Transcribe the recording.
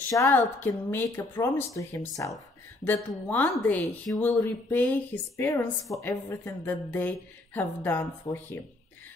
Child can make a promise to himself that one day he will repay his parents for everything that they have done for him.